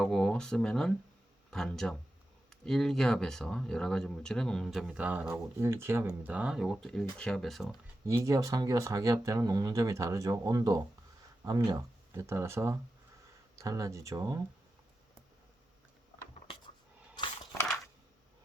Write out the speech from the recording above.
라고 쓰면은 반점. 1기압에서 여러가지 물질의 녹는점이다 라고 1기압입니다. 이것도 1기압에서 2기압, 3기압, 4기압 때는 녹는점이 다르죠. 온도, 압력에 따라서 달라지죠.